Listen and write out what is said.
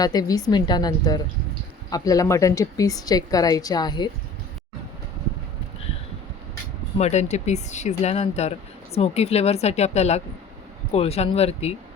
ते 20 मिनटानंतर आपल्याला मटनचे पीस चेक करायचे आहेत. मटनचे पीस शिजल्यानंतर स्मोकी फ्लेवरसाठी आपल्याला कोळशांवरती.